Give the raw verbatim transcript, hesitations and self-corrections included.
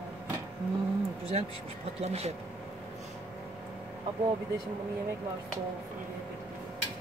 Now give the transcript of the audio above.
Hmm, güzel pişmiş, patlamış hep. Abo bir de şimdi bunu yemek var soğusun diye bekliyorum.